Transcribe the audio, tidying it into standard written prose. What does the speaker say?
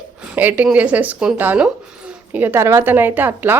Editing చేసేసుకుంటాను. ఇక తర్వాతనైతే అట్లా.